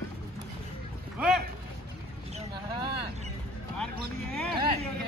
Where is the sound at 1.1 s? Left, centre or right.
Centre.